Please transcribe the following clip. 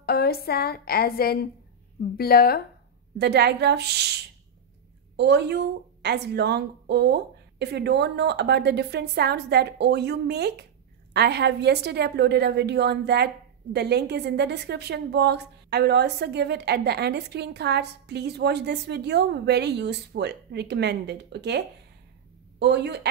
Er sound as in blur. The digraph sh. OU as long O. If you don't know about the different sounds that OU make, I have yesterday uploaded a video on that. The link is in the description box. I will also give it at the end screen cards. Please watch this video, very useful, recommended, okay? OU.